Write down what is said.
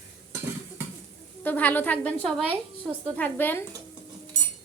তো ভালো থাকবেন সবাই, সুস্থ থাকবেন।